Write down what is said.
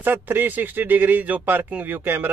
साथ 360 डिग्री जो parking view camera.